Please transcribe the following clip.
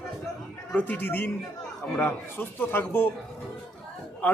প্রতিটি দিন আমরা সুস্থ থাকব।